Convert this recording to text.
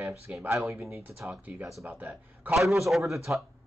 Rams game. I don't even need to talk to you guys about that. Cardinals over the